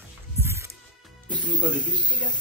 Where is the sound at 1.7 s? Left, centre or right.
Centre.